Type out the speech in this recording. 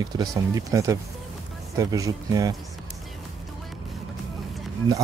Niektóre są lipne te wyrzutnie.